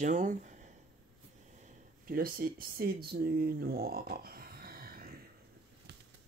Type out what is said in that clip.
Puis là, c'est du noir.